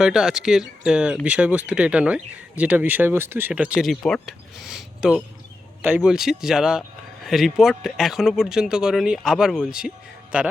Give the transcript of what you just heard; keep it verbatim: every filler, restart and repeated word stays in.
বিষয়টা আজকের বিষয়বস্তুটা এটা নয়, যেটা বিষয়বস্তু সেটা হচ্ছে রিপোর্ট। তো তাই বলছি, যারা রিপোর্ট এখনও পর্যন্ত করনি, আবার বলছি, তারা।